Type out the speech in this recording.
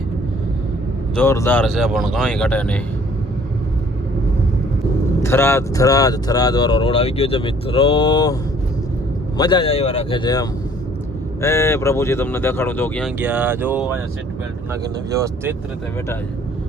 જોરદાર છે, પણ કાંઈ ઘટે નહીં. થરાદ, થરાદ, થરાદ વાળો રોડ આવી ગયો છે મિત્રો. મજા જ આવ્યા રાખે છે એમ. એ પ્રભુજી, તમને દેખાડું, જો ક્યાં ગયા. જો અહીંયા સીટ બેલ્ટ નાખીને વ્યવસ્થિત રીતે બેઠા છે.